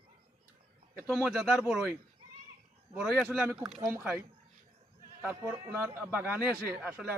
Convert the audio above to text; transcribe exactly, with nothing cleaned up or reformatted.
এত মজাদার বড়ই, বড়ই আসলে আমি খুব কম খাই। তারপর ওনার বাগানে এসে আসলে।